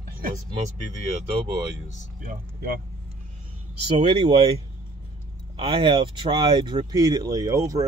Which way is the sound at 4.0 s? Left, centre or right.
Right.